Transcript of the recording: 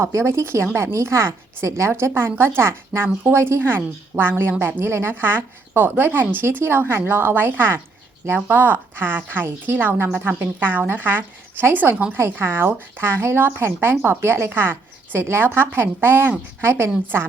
อเปี๊ยะไว้ที่เขียงแบบนี้ค่ะ เสร็จแล้วเจ๊ปานก็จะนำกล้วยที่หั่นวางเรียงแบบนี้เลยนะคะ โปะด้วยแผ่นชีสที่เราหั่นรอเอาไว้ค่ะ แล้วก็ทาไข่ที่เรานำมาทำเป็นกาวนะคะ ใช้ส่วนของไข่ขาวทาให้รอบแผ่นแป้งปอเปี๊ยะเลยค่ะ เสร็จแล้วพับแผ่นแป้งให้เป็นสาม